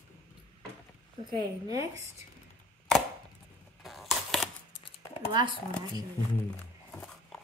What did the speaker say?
Okay, next. The last one, actually.